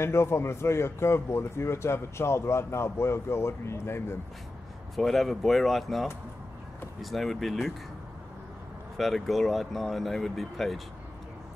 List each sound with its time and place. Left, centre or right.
0.0 s speech: left
4.9 s speech: centre
8.9 s speech: centre